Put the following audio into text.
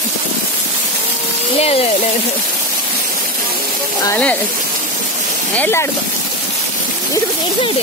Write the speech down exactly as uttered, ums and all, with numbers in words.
లేదు లేదు లేదు, వెళ్ళాడుకో. ఇటు ఇటు సైడ్.